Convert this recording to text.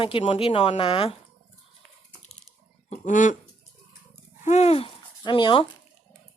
กินบนที่นอนนะ อาเหมียว